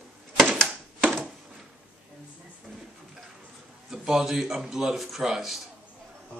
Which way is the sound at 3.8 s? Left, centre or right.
Centre.